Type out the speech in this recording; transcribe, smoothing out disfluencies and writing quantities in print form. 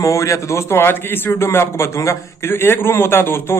मौर्य। तो दोस्तों आज की इस वीडियो में आपको बताऊंगा कि जो एक रूम होता है दोस्तों,